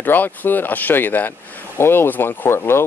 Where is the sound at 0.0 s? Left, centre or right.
Left.